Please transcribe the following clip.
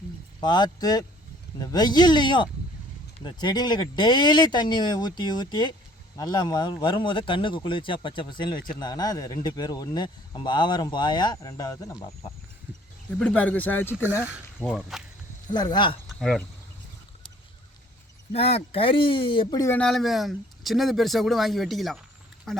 பார்த்து இந்த வெயில்லையும் இந்த செடிங்களுக்கு டெய்லி தண்ணி ஊற்றி ஊற்றி நல்லா வரும்போது கண்ணுக்கு குளிர்ச்சியாக பச்சை பசேல்னு வச்சுருந்தாங்கன்னா அது ரெண்டு பேரும், ஒன்று நம்ம ஆவாரம் பாயா, ரெண்டாவது நம்ம அப்பா. எப்படிப்பா இருக்குது சார் சிக்கனு? ஓ. நல்லா இருக்கா? நல்லா இருக்கு. நான் கறி எப்படி வேணாலும் சின்னது பெருசாக கூட வாங்கி வெட்டிக்கலாம்.